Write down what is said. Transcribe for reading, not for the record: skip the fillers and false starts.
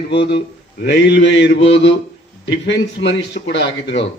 ಇರ್ಬೋದು, ರೈಲ್ವೆ ಇರ್ಬೋದು, defence minister ಕೂಡ ಆಗಿದ್ರು ಅವರು.